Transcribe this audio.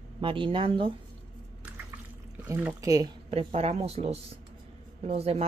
Marinando en lo que preparamos los demás.